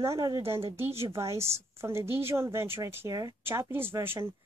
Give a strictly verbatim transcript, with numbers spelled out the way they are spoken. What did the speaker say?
None other than the Digivice from the Digimon Adventure right here, Japanese version.